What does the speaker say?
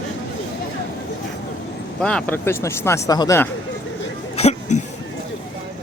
Так, практично 16 година.